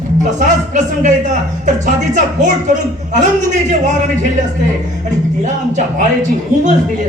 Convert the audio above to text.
तसाच प्रसंग येता तर छातीचा कोट करून अलंदुनीचे वार आम्ही झेलले असते आणि तिला आमच्या बाळेची उमज दिली.